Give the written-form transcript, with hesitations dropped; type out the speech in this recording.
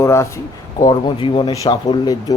রাশি কর্মজীবনে সাফল্যের।